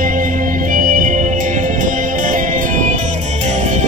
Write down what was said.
(no speech)